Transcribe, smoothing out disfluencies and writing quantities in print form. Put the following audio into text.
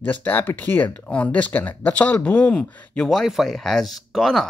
Just tap it here on disconnect. That's all. Boom, your Wi-Fi has gone off.